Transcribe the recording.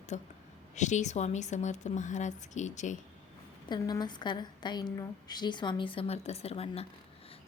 श्री स्वामी समर्थ महाराज की जय. तर नमस्कार ताईंनो, श्री स्वामी समर्थ सर्वांना.